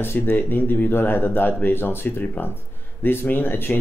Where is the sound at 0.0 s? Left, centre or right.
Left.